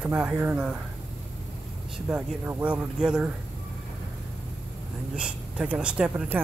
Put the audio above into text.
Come out here and see about getting our welder together and just taking a step at a time.